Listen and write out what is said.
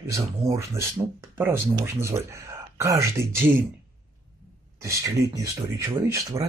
Изоморфность, ну, по-разному можно назвать. Каждый день тысячелетней истории человечества.